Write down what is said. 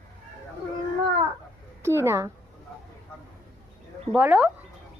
কি না বলো।